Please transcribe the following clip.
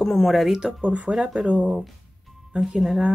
Como moraditos por fuera, pero en general.